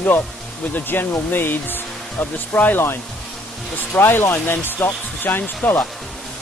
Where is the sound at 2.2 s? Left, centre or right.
Left.